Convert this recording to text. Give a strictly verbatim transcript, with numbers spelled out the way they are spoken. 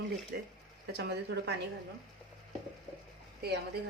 घेतले, त्याच्यामध्ये थोडं पाणी घालून ते यामध्ये.